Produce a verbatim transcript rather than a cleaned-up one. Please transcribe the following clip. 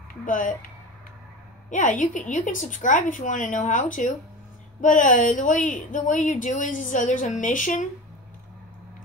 But yeah, you can you can subscribe if you want to know how to. But uh, the way the way you do is, is uh, there's a mission.